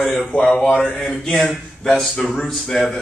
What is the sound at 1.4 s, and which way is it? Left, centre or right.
Speech, centre.